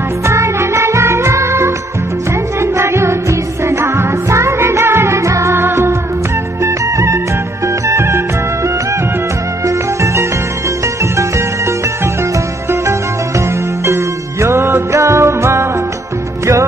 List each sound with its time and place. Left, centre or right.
0.3 s music: right
11.1 s music: right
13.8 s music: right